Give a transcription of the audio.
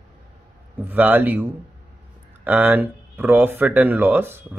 Value and profit and loss.